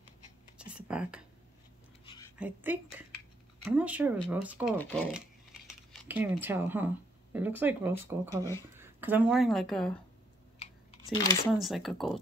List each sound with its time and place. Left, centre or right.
0.6 s whispering: centre
2.3 s a woman's voice: centre
10.6 s typing: centre
11.5 s a woman's voice: centre